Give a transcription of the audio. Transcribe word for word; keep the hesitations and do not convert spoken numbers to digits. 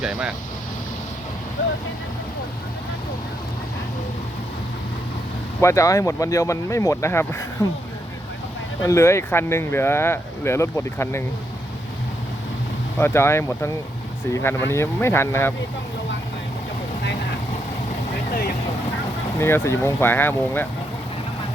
ใหญ่มาก ว่าจะเอาให้หมดวันเดียวมันไม่หมดนะครับ มันเหลืออีกคันหนึ่งเหลือ เหลือรถบดอีกคันหนึ่ง ว่าจะเอาให้หมดทั้งสี่คันวันนี้ไม่ทันนะครับ ต้องระวังหน่อยมันจะหมดได้นะ เตอร์ยังหมด นี่ก็สี่โมงฝ่ายห้าโมงแล้ว